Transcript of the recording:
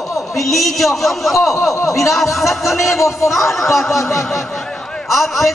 मिली जो हमको विरासत में वो शान बाकी है। आप।